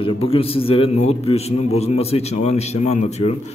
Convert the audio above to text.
Bugün sizlere nohut büyüsünün bozulması için olan işlemi anlatıyorum.